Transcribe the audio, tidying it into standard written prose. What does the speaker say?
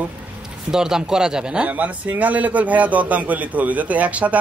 দরদাম করা যাবে না? হ্যাঁ, মানে সিঙ্গেল নিলে কই ভাইয়া দরদাম করে নিতে হবে, যেহেতু একসাথে।